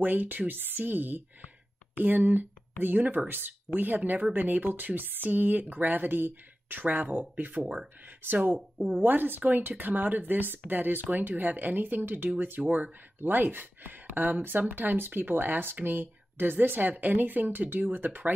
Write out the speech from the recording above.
Way to see in the universe. We have never been able to see gravity travel before. So what is going to come out of this that is going to have anything to do with your life? Sometimes people ask me, does this have anything to do with the price?